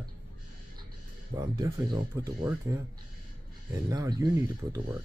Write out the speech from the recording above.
But I'm definitely going to put the work in. And now you need to put the work.